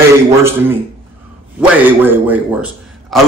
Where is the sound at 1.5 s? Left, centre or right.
Centre.